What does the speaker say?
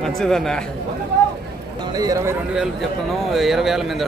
మంచిదన్నా. 22,000 చెప్తాను, 20,000 మీద.